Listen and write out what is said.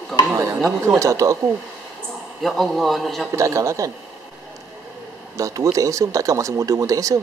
Ha, yang ni mungkin macam atuk aku. Ya Allah, anak siapa? Tapi takkanlah kan. Dah tua tak handsome, takkan masa muda pun tak handsome.